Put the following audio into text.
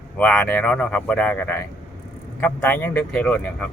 ว่าแน่นอนเนาะครับบ่ได้ก็ได้ ครับตายยังดึกเทโรดเนี่ยครับ